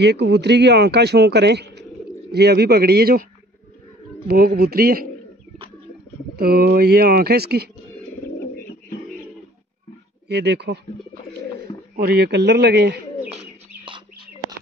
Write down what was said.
ये कबूतरी की आंख का शौक करें, ये अभी पकड़ी है जो वो कबूतरी है, तो ये आंख है इसकी, ये देखो, और ये कलर लगे हैं।